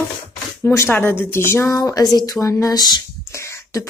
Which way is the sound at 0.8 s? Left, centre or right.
Left.